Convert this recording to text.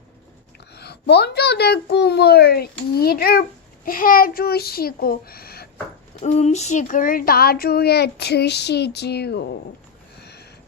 먼저 내 꿈을 일을 해주시고 음식을 나중에 드시지요.